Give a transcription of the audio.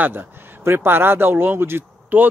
Preparada ao longo de todo